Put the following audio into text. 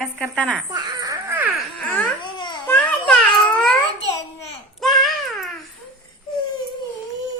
करताना.